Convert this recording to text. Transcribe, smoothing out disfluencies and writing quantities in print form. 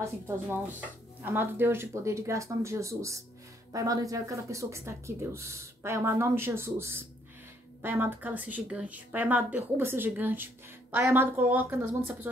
Em tuas mãos. Amado Deus de poder, de graça, em nome de Jesus. Pai amado, eu entrego cada pessoa que está aqui, Deus. Pai amado, em nome de Jesus. Pai amado, cala esse gigante. Pai amado, derruba esse gigante. Pai amado, coloca nas mãos dessa pessoa.